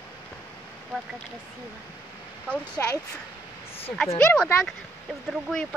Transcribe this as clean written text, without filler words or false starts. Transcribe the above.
Вот как красиво получается. Супер. А теперь вот так в другую.